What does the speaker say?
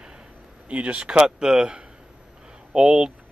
You just cut the old